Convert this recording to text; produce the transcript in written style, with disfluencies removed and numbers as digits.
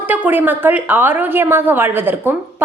மூத்த குடிமக்கள் ஆரோக்கியமாக வாழ்வதற்கும்.